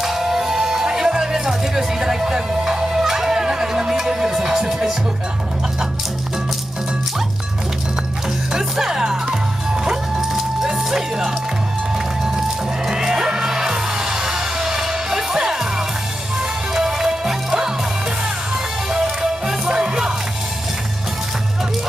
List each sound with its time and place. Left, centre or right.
0.0 s music: centre
8.5 s music: centre
12.8 s music: centre
16.7 s music: centre
18.9 s music: centre